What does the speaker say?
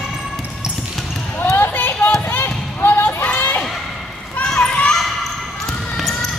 過先，過先，過咗先。